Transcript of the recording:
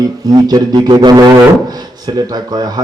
নিচের দিকে গেল। ছেলেটা কয়,